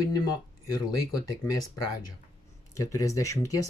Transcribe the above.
Ir laiko tėkmės pradžią. 40.